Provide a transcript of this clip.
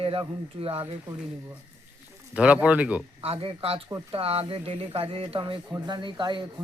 এরকম তুই আগে করে নিব। ধরা পড়েনি গো? আগে কাজ করতে, আগে ডেলি কাজে যেতাম, এই খোঁজনা নেই কাজ।